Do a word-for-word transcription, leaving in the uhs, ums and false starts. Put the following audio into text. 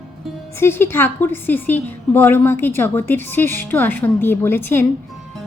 শ্রী শ্রী ঠাকুর শ্রী শ্রী বড়মাকে জগতের শ্রেষ্ঠ আসন দিয়ে বলেছেন।